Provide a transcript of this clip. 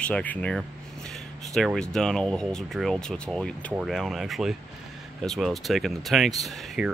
Section there. Stairway's done, all the holes are drilled, so it's all getting tore down actually, as well as taking the tanks here.